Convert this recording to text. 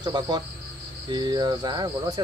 Cho bà con. Thì giá của nó sẽ.